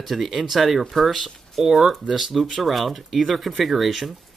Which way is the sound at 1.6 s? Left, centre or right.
Centre.